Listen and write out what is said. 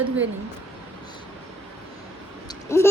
ধুয়ে নিই।